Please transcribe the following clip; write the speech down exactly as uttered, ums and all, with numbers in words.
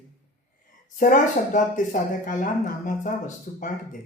सरळ शब्दात ते साधकाला नामाचा वस्तुपाठ देते.